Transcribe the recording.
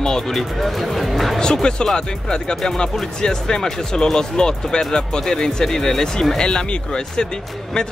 Moduli. Su questo lato in pratica abbiamo una pulizia estrema, c'è solo lo slot per poter inserire le SIM e la micro SD, mentre